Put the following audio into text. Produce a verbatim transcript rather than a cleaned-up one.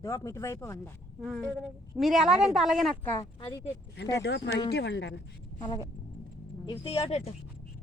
దూపం ఇటువైపు ఉండాలి. మీరు ఎలాగంటే అలాగేనక్క. అది అంటే దూపం ఇటే ఉండాలి. అలాగే. ఇవి తీయటట్టు.